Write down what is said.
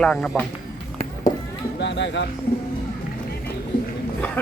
ล่างนะบัง ได้ครับ.